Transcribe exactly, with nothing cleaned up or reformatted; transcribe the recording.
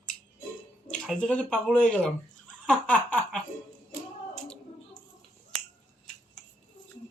খাইতে খাইতে পাগল হয়ে গেলাম।